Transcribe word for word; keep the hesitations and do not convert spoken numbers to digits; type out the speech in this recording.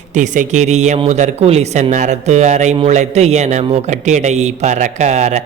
திசைக்கிரிய முதற் குலிசன் அறத்து அரை முளைத்து என முகட்டிடை பறக்க அற.